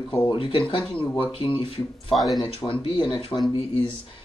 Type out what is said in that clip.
You can continue working if you file an H-1B, and H-1B is